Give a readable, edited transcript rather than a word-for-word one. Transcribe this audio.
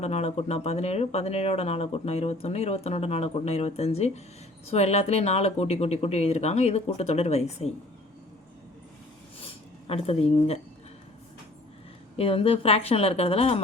4 கூட்டினா 17, 17ஓட 4 கூட்டினா 21, 21ஓட 4 கூட்டினா 25. ஸோ எல்லாத்துலேயும் 4 கூட்டி கூட்டி கூட்டி எழுதியிருக்காங்க. இது கூட்டுத்தொடர் வரிசை. அடுத்தது இங்கே இது வந்து ஃப்ராக்ஷனில் இருக்கிறதுல நம்ம.